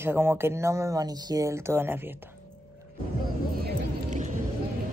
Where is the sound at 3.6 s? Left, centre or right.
Right.